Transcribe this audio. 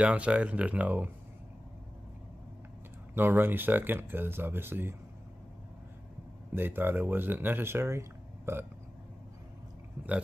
Downside, there's no runny second, because obviously they thought it wasn't necessary, but that's